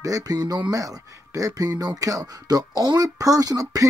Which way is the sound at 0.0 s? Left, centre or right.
Right.